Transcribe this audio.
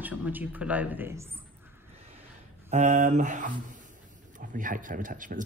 Would you put over this? I really hate comb attachments.